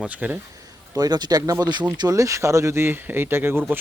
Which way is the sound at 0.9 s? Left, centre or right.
Right.